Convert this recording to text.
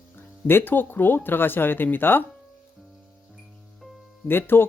네트워크로 들어가셔야 됩니다. 네트워크.